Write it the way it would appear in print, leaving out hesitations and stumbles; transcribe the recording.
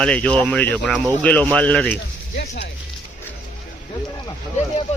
માલે જોવા મળે છે, પણ આમાં ઉગેલો માલ નથી.